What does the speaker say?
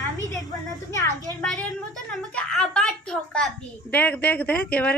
আমি দেখবো না, তুমি আগের বারের মতন আমাকে আবার ঠকাবে। দেখ দেখ দেখ, এবারে।